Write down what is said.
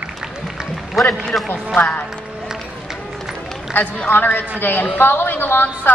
What a beautiful flag as we honor it today. And following alongside.